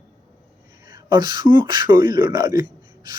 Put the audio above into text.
আর সুখ সইল না রে।